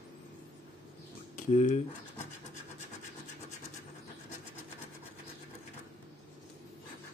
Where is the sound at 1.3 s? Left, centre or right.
Left.